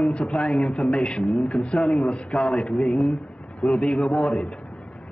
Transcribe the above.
Supplying information concerning the Scarlet Ring will be rewarded.